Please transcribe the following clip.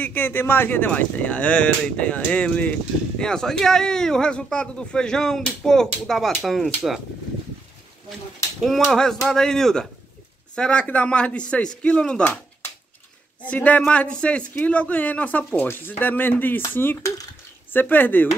Quem tem mais? Quem tem mais? Tem a Ellen, tem a Emily, tem a só. E aí, o resultado do feijão de porco da matança? Como é o resultado aí, Nilda? Será que dá mais de 6 quilos ou não dá? Se der mais de 6 quilos, eu ganhei nossa aposta. Se der menos de 5, você perdeu.